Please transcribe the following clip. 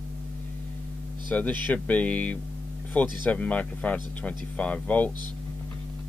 So this should be 47 microfarads at 25 volts.